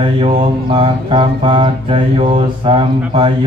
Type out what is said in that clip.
โย มัคคะปัจจโย สัมป